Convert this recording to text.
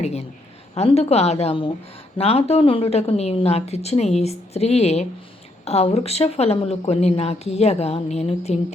అడిగాను. అందుకు ఆదాము, నాతో నుండుటకు నీవు నాకిచ్చిన ఈ స్త్రీయే ఆ వృక్ష ఫలములు కొన్ని నాకియ్యగా నేను తింటి.